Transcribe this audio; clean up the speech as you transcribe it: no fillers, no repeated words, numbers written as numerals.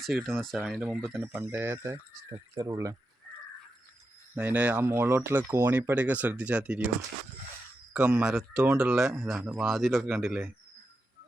കിട്ടുന്ന സ്ഥലമാണ്. അതിന്റെ മുമ്പ് തന്നെ പണ്ടത്തെ സ്ട്രക്ചറുള്ള അതിന്റെ ആ മുകളിലോട്ടുള്ള കോണിപ്പടിയൊക്കെ ശ്രദ്ധിച്ചാൽ തിരിയും. ഒക്കെ മരത്തോണ്ടുള്ള ഇതാണ്. വാതിലൊക്കെ കണ്ടില്ലേ.